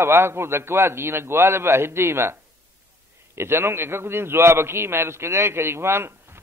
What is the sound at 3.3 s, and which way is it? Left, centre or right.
A man's voice, right.